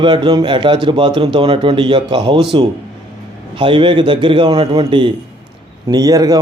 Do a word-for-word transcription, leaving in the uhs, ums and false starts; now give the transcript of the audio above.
Bedroom attached బాత్రూమ్తో ఉన్నటువంటి ఈ యొక్క హౌసు హైవేకి దగ్గరగా ఉన్నటువంటి, నియర్గా.